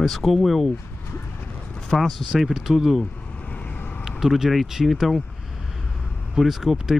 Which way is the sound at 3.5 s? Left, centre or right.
Left.